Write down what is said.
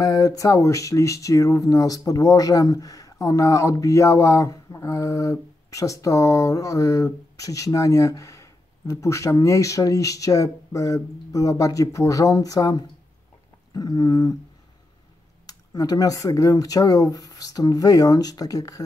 Całość liści równo z podłożem. Ona odbijała, przez to przycinanie wypuszcza mniejsze liście, była bardziej płożąca. Natomiast gdybym chciał ją stąd wyjąć, tak jak